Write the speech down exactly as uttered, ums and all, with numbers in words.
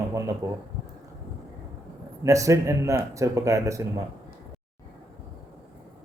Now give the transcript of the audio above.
വന്നപ്പോൾ നസ്ലിൻ എന്ന ചെറുപ്പക്കാരന്റെ സിനിമ.